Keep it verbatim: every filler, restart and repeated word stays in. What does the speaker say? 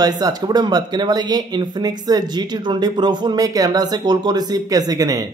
Guys आज के video में बात करने वाले हैं Infinix G T twenty Pro phone में कैमरा से कॉल को रिसीव कैसे करें।